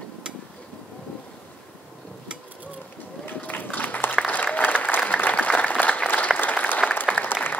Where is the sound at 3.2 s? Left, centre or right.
Left.